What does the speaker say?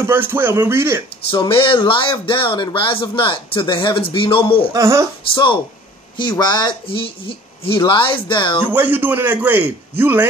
Verse 12 and read it. So man lieth down and riseth not, till the heavens be no more. Uh-huh. So he lies down. What are you doing in that grave? You laying